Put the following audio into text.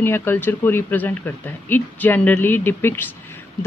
या कल्चर को रिप्रेजेंट करता है। It generally depicts.